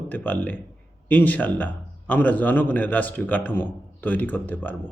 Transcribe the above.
করতে পারলে ইনশাল্লাহ আমরা জনগণের রাষ্ট্রীয় কাঠামো তৈরি করতে পারব।